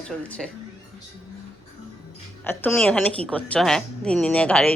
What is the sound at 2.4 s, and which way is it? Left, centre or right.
Speech, centre.